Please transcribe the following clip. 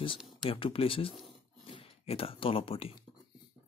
We have to place यता तलपट्टि।